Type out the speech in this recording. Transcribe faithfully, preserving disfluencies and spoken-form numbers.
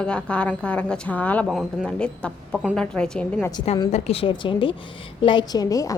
కారం కారంగా చాలా బాగుంటుందండి. తప్పకుండా ట్రై చేయండి. నచ్చితే అందరికీ షేర్ చేయండి, లైక్ చేయండి.